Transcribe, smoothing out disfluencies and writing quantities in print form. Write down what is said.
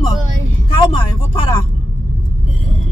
Calma, eu vou parar.